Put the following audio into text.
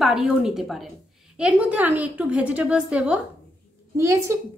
বাড়িয়েও নিতে পারেন। এর মধ্যে আমি একটু ভেজিটেবলস দেব। নিয়েছি।